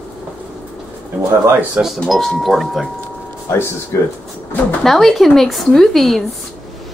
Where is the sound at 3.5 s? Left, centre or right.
Left.